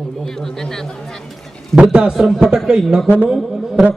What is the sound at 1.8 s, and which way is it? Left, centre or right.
Speech, centre.